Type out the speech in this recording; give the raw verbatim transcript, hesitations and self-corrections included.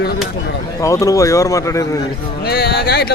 అవతల పో, ఎవరు మాట్లాడారు?